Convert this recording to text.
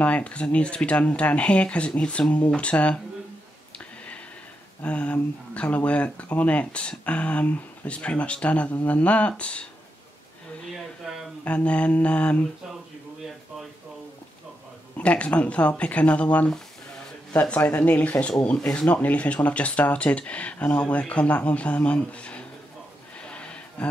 Because it needs to be done down here because it needs some water colour work on it. It's pretty much done other than that. And then next month I'll pick another one that's either nearly finished or is not nearly finished, one I've just started, and I'll work on that one for the month.